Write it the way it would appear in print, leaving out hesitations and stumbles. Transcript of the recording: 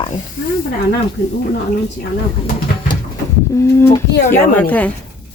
อ้าวบ่ได้เอาน้ำขึ้นอู้เนาะอันนู้นสิเอาน้ำขึ้นอู้ บ่เกี่ยวแล้วมื้อนี้ แท้